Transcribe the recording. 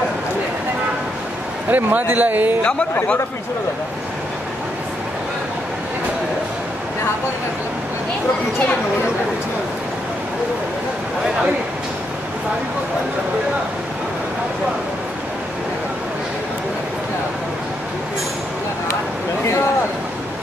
अरे मत हिला ये। मत बाबा।